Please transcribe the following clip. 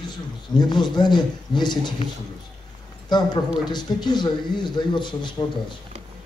Ни одно здание не сертифицируется. Там проходит экспертиза и сдается в эксплуатацию.